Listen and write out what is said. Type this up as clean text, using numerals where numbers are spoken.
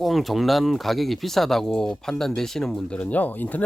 종란 가격이 비싸다고 판단되시는 분들은요, 인터넷.